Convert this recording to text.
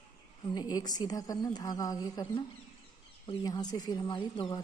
हमने एक सीधा करना, धागा आगे करना और यहाँ से फिर हमारी दोबारा।